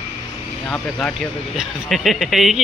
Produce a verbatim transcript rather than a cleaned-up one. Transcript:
यहाँ पे गांठिया पे।